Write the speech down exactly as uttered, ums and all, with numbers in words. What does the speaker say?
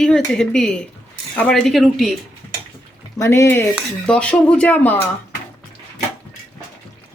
হয়েছে হেব্বি। আবার এদিকে রুটি, মানে দশভুজা মা।